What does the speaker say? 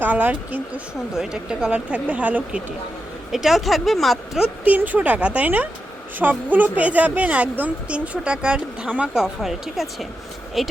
Colour কিন্তু সুন্দর, এটা একটা কালার থাকবে হ্যালো কিটি, এটাও থাকবে মাত্র 300 টাকা, তাই না? সবগুলো পেয়ে যাবেন একদম 300 টাকার ধামাকা অফারে, ঠিক আছে? এটা।